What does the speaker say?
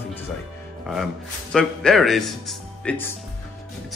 To say. So there it is. It's